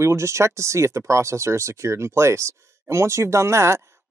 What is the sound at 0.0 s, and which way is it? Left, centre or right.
Speech, right.